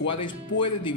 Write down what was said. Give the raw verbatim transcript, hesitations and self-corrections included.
Cuales puedes dividir.